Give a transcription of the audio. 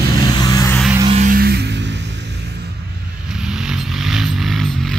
(no speech)